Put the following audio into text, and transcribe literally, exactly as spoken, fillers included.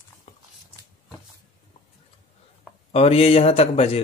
और ये यहाँ तक बजेगा।